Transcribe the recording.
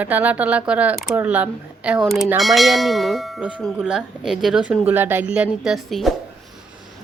টালা টালা করলাম। এখন এই নামাইয়া নিমু রসুনগুলা। এই যে রসুনগুলা ডাইলা নিতেছি।